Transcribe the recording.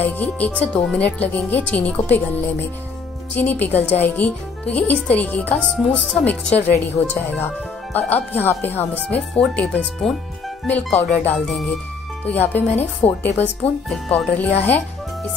1 से 2 मिनट लगेंगे चीनी को पिघलने में। चीनी पिघल जाएगी तो ये इस तरीके का स्मूथ सा मिक्सचर रेडी हो जाएगा। और अब यहाँ पे हम इसमें 4 tablespoon milk powder डाल देंगे। तो यहाँ पे मैंने 4 tablespoon milk powder लिया है।